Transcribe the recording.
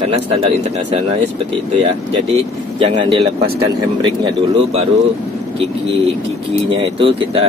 Karena standar internasionalnya seperti itu ya. Jadi jangan dilepaskan handbrake-nya dulu, baru giginya itu kita